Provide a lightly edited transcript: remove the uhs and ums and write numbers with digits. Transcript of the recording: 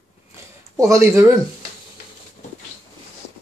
What if I leave the room?